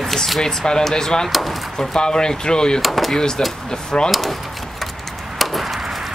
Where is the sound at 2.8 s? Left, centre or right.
Centre.